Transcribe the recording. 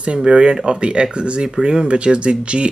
Same variant of the XZ Premium, which is the G.